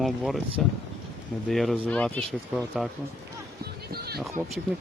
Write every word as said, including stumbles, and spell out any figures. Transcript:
Бореться, не дає розвивати швидку атаку. А хлопчик не.